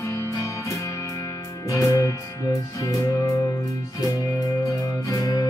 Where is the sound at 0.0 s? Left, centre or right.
Left.